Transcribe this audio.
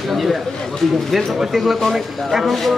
বের করতেছি এগুলো তো অনেক এখন।